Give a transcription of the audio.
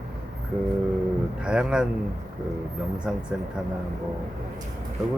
그 다양한 그 명상센터나 뭐 결국.